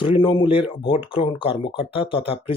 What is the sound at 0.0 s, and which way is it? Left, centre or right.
Speech, centre.